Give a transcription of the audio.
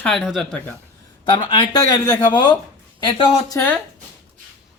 60,000 টাকা। তারপর আরেকটা গাড়ি দেখাবো, এটা হচ্ছে।